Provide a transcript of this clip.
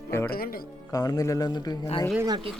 എവിടെ? കാണുന്നില്ലല്ലോ. എന്നിട്ട് ഞാൻ അതിൽ നട്ടിട്ട്.